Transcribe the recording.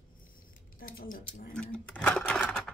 That's a lip liner.